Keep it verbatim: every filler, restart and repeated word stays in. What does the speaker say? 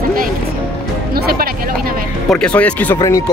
No sé para qué lo vine a ver. Porque soy esquizofrénico.